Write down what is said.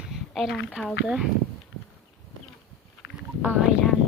Eren kaldı. Ailem.